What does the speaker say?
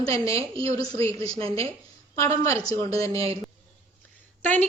തന്നെ ഈ ഒരു ശ്രീകൃഷ്ണന്റെ പടം വരച്ചുകൊണ്ട് തന്നെയായിരുന്നു. തനിക്ക്.